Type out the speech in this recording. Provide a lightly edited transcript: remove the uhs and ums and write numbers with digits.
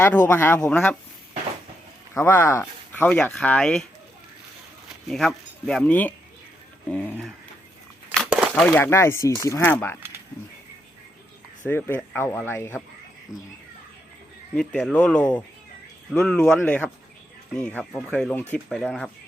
โทรมาหาผมนะครับ เขาว่าเขาอยากขาย นี่ครับ แบบนี้ เขาอยากได้45 บาท ซื้อไปเอาอะไรครับ มีแต่โลโล ล้วนๆเลยครับ นี่ครับ ผมเคยลงคลิปไปแล้วนะครับ